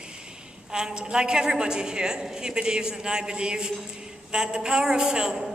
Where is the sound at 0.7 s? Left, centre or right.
Centre.